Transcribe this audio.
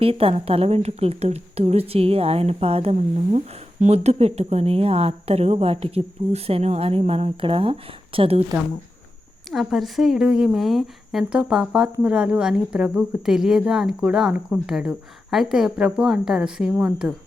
తన తల వెంట్రుకలతో తుడిచి ఆయన పాదములను ముద్దు పెట్టుకొని ఆ అత్తరు వాటికి పూసెను అని మనం ఇక్కడ చదువుతాము. ఆ పరిసయ్యుడు ఈమె ఎంతో పాపాత్మురాలు అని ప్రభువుకు తెలియదా అని కూడా అనుకుంటాడు. అయితే ప్రభు అంటారు సీమోన్తో.